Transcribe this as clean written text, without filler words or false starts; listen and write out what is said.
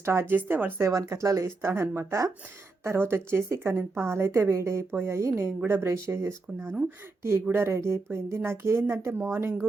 Start చేస్తే వాడు 7కి అట్లా లేస్తాడనమాట. తర్వాత వచ్చేసి ఇక్కడ నేను పాలైతే వేడైపోయాయి, నేను కూడా బ్రష్ చేసేసుకున్నాను, టీ కూడా రెడీ అయిపోయింది. నాకేంటంటే మార్నింగ్.